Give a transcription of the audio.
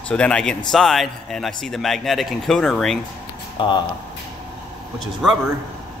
So then I get inside and I see the magnetic encoder ring, which is rubber.